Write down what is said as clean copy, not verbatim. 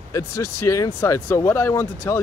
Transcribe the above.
It's just here inside. So what I want to tell